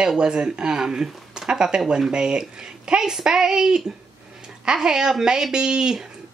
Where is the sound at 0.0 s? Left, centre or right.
Centre.